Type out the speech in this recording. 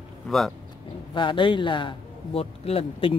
Vâng. Và đây là một cái lần tình.